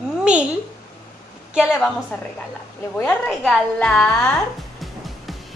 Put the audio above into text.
1000, ¿qué le vamos a regalar? Le voy a regalar.